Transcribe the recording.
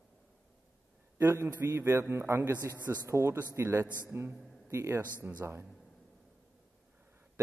Irgendwie werden angesichts des Todes die Letzten die Ersten sein.